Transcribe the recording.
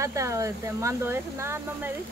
Te mando eso, nada, no me dice.